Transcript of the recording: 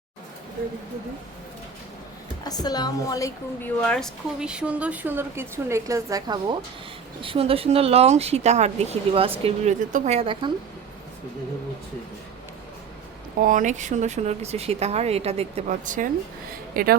আসসালামু আলাইকুম ভিউয়ার্স, খুবই সুন্দর সুন্দর কিছু নেকলেস দেখাবো, সুন্দর সুন্দর লং সীতাহার দেখিয়ে দিব আজকের ভিডিওতে। তো ভাইয়া দেখান, অনেক সুন্দর সুন্দর কিছু সীতাহার, এটা দেখতে পাচ্ছেন, এটা।